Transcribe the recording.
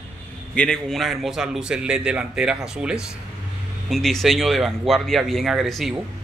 Viene con unas hermosas luces LED delanteras azules, un diseño de vanguardia bien agresivo.